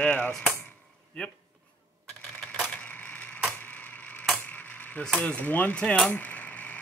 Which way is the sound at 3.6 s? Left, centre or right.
Left.